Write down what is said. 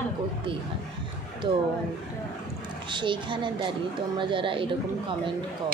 করতেই হয়। তো সেইখানে দাঁড়িয়ে তোমরা যারা এরকম কমেন্ট করো।